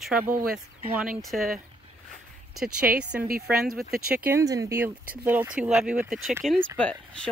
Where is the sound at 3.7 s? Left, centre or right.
Right.